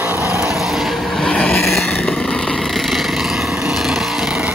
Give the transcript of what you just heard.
(no speech)